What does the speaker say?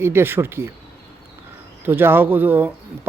ইটের সুরকি। তো যা হোক।